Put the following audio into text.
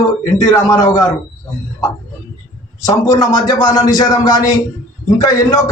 NT Ramarao గారు. సంపూర్ణ మద్యపాన నిషేధం కానీ ఇంకా ఎన్నో.